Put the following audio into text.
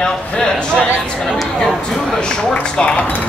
Pitch, and it's going to be hit to the shortstop.